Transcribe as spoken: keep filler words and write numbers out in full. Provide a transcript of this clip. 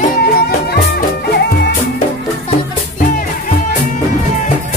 Juga.